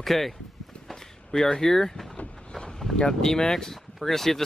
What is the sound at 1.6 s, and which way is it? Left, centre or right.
Speech, centre.